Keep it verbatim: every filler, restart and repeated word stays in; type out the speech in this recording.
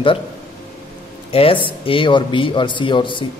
अंदर एस, ए और बी और सी और सी।